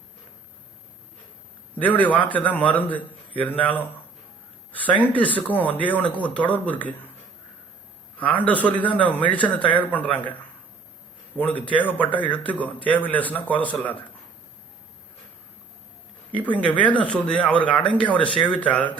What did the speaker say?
தேவனுடைய வார்த்தை தான் மருந்து. இருந்தாலும் சயின்டிஸ்டுக்கும் தேவனுக்கும் ஒரு தொடர்பு இருக்குது. ஆண்ட சொல்லி தான் அந்த மெடிசனை தயார் பண்ணுறாங்க. உனக்கு தேவைப்பட்டால் எடுத்துக்கோ, தேவையில்லைன்னா குறை சொல்லாத. இப்போ இங்கே வேதம் சொல்லுது, அவருக்கு அடங்கி அவரை சேவித்தால்.